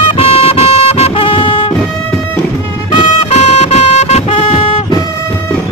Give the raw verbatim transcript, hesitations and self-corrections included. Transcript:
(no speech)